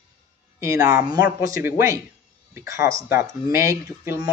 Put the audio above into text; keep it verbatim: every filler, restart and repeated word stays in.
in a more positive way, because that make you feel more.